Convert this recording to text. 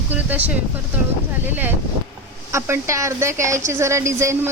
कुरकुरीत असे वेफर तळून झालेले आहेत. आपण त्या अर्ध्या केळ्याची जरा डिझाईन.